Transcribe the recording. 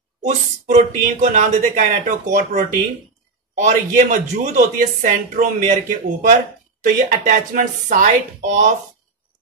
उस प्रोटीन को नाम देते हैं काइनेटोकोर प्रोटीन, और ये मौजूद होती है सेंट्रोमेयर के ऊपर। तो ये attachment site of